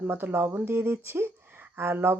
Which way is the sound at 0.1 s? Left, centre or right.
Right.